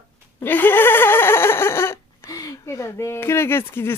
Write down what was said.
黒です。黒が好きで。